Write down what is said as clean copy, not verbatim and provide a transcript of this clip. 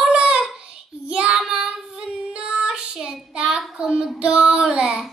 Ja mam w nosie taką dolę.